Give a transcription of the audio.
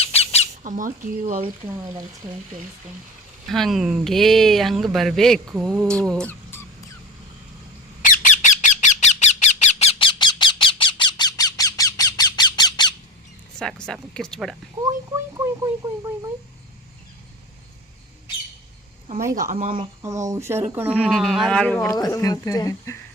ಅಮ್ಮ, ಕಿವಿ ಆಗುತ್ತೆ ಕಣಮ್ಮ, ಎಲ್ಲ ಹಚ್ಕೊಳಕ್ಕೆ ಕೇಳಿಸ್ಕೊಂಡು. ಹಂಗೆ ಹಂಗೆ ಬರಬೇಕು. ಸಾಕು ಸಾಕು, ಕಿರ್ಚ್ಬೇಡ. ಕುಯ್ ಕುಯ್ ಕುಯ್ ಕುಯ್ ಕುಯ್ ಕುಯ್ ಕುಯ್. ಅಮ್ಮ, ಈಗ ಅಮ್ಮ ಅಮ್ಮ ಅಮ್ಮ, ಹುಷಾರು ಕಣಮ್ಮ, ಆರು ಆಗೋದು ಮತ್ತೆ.